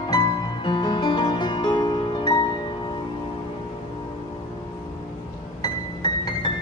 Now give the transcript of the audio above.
(no speech)